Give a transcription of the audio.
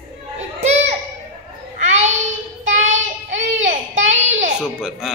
T I tail tail. Super.